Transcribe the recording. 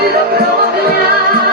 Промовляв.